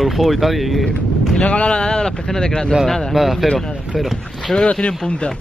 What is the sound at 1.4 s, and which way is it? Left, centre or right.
Speech, left.